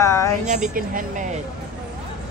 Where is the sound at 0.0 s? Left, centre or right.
Centre.